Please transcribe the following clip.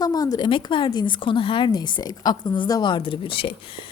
Zamandır emek verdiğiniz konu her neyse aklınızda vardır bir şey.